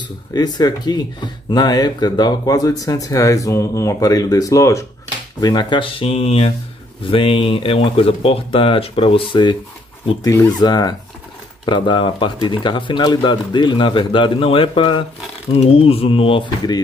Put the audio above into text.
Esse aqui, na época, dava quase R$ 800 um aparelho desse, lógico. Vem na caixinha, é uma coisa portátil para você utilizar para dar uma partida em carro. A finalidade dele, na verdade, não é para um uso no off-grid.